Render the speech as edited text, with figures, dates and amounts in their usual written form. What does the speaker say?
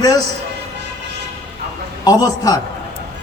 অবস্থান।